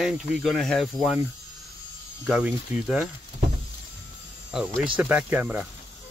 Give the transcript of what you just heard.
And we're going to have one going to the, oh, where's the back camera?